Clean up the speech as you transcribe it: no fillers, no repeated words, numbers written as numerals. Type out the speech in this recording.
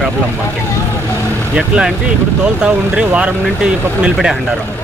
Problem మాకు. ఎట్లా అంటే ఇప్పుడు తోలుతా ఉండ్రి, వారం నుండి ఈ పక్క నిలబడే అన్నారు.